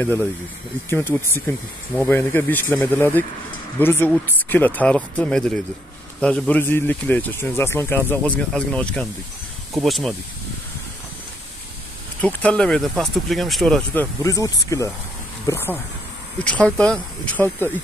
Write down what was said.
Maydaladik. 2 minut 30 sekund mobayniga 5 kilo maydaladik. 130 kilo tariqni maydalaydi. Даже 150 kilogacha. Chunki заслонка mizni ozgina ochgandik. Ko'p ochmadik. Tok tanlamaydi, past toklik ham ishlayveradi juda. 130 kilo. Bir 3 xalta, 3 xalta.